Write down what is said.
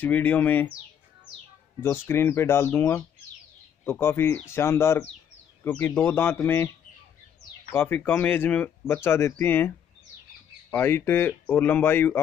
Video में जो screen पे डाल दूंगा। तो काफ़ी शानदार, क्योंकि दो दांत में काफ़ी कम एज में बच्चा देती हैं। हाइट और लंबाई।